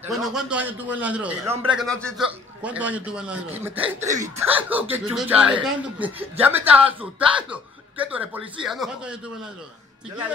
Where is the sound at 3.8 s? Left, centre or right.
Centre.